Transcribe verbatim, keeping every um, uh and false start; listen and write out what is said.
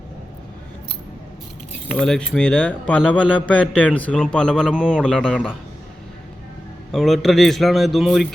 അപ്പോൾ ലക്ഷ്മിയുടെ പല പല പാറ്റേൺസുകളും പല പല മോഡലാണ് കണ്ട. നമ്മൾ ട്രഡീഷണലാണ് ഇതൊന്നും. ഒരിക്കലും.